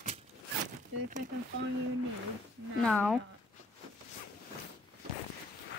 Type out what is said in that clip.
Do you think I'm calling you a noob? No.